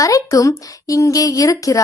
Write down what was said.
வரைக்கும் இங்கே இருக்கிறார்.